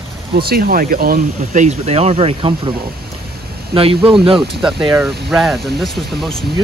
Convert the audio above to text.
We'll see how I get on with these, but they are very comfortable. Now you will note that they are red, and this was the most